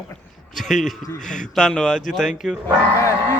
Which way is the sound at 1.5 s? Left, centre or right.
Centre.